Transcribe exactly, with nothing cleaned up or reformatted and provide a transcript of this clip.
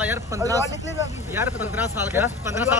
यार पंद्रह यार पंद्रह साल का पंद्रह साल।